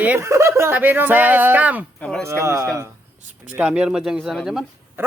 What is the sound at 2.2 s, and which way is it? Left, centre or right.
Speech, right.